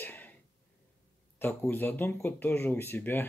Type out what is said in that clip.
Такую задумку тоже у себя.